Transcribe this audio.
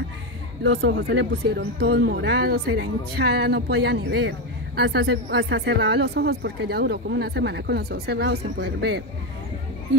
Los ojos se le pusieron todos morados, era hinchada, no podía ni ver. Hasta cerraba los ojos porque ella duró como una semana con los ojos cerrados sin poder ver. Y